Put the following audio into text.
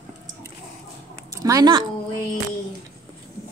May na. No way.